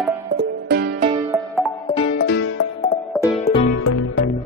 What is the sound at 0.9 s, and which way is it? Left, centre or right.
Music, right.